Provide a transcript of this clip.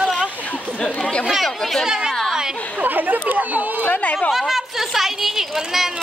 ยังไม่จบกับเสื้อ ให้หน่อย แล้วไหนบอก ว่าห้ามซื้อไซส์นี้อีกมันแน่น